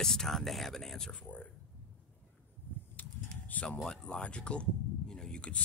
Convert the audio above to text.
This time they have an answer for it. Somewhat logical. You know, you could